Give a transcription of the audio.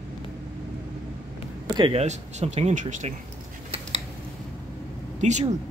Okay guys, something interesting. These are